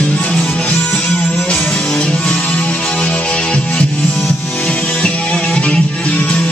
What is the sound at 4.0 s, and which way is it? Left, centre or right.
Music, left.